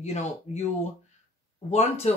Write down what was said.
You want to